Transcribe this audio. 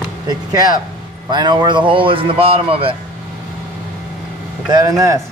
Take the cap, find out where the hole is in the bottom of it. Put that in this.